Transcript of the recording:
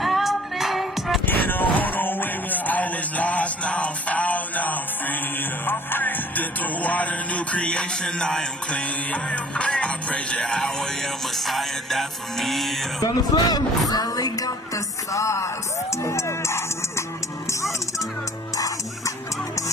Yeah, the hold on, wait, I was lost, now I'm found, now I'm free. Yeah. Did the water, new creation, I am clean. Yeah. I praise Yahweh, yeah, Messiah died for me. Yeah. Zelly got the sauce.